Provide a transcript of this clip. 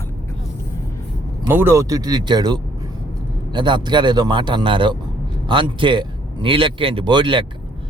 మొగుడు తిట్టు తిట్టాడు, లేదా అత్తగారు ఏదో మాట అన్నారు, అంతే, నీ లెక్క ఏంటి బోడి లెక్క.